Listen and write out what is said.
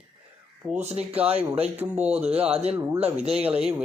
பூசணிக்காய் உடைக்கும் போது அதில் உள்ள விதைகளை